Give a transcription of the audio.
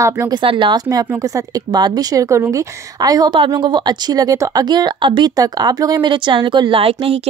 आप लोगों के साथ लास्ट में आप लोगों के साथ एक बात भी शेयर करूंगी। I hope आप लोगों को वो अच्छी लगे। तो अगर अभी तक आप लोगों ने मेरे चैनल को लाइक नहीं किया।